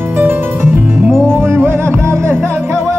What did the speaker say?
Muy buenas tardes, Talcahuano.